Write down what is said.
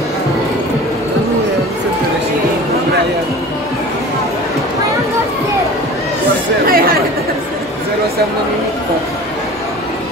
Dar nu se înțelege, nu vrea ea. Mai am doar 0. Doar 0. 0 înseamnă nimic, tati.